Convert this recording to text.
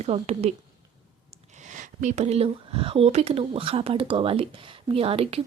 ఉంటుంది. మీ పనిలో ఓపికను కాపాడుకోవాలి. మీ ఆరోగ్యం.